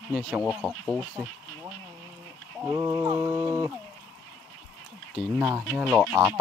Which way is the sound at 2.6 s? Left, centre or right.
Centre.